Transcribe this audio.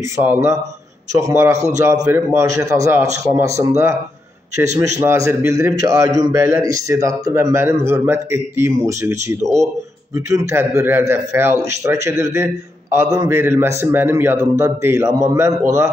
Sualına çox maraqlı cavab verib. Manşetaza açıqlamasında keçmiş nazir bildirib ki, Aygün Bəylər istedadlı və mənim hörmət etdiyim musiqiçi idi. O, bütün tədbirlərdə fəal iştirak edirdi. Adın verilməsi mənim yadımda deyil, amma mən ona